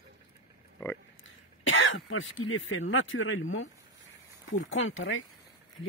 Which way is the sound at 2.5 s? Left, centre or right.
Left.